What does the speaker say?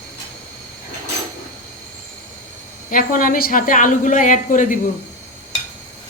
এখন আমি সাথে আলুগুলো অ্যাড করে দিব।